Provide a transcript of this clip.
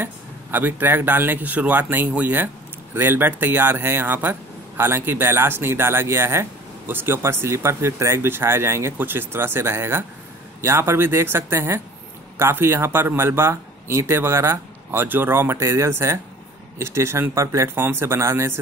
अभी ट्रैक डालने की शुरुआत नहीं हुई है। रेल बेड तैयार है यहाँ पर, हालांकि बैलास्ट नहीं डाला गया है, उसके ऊपर स्लीपर फिर ट्रैक बिछाए जाएंगे, कुछ इस तरह से रहेगा। यहाँ पर भी देख सकते हैं काफ़ी यहाँ पर मलबा, ईंटें वगैरह और जो रॉ मटेरियल्स है स्टेशन पर प्लेटफॉर्म से बनाने से।